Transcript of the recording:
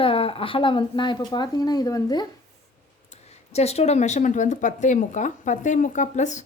அகலம் வந்து நான் இப்போ பார்த்தீங்கன்னா இது வந்து செஸ்ட்டோட மெஷர்மெண்ட் வந்து 10.75, 10.75 ப்ளஸ்.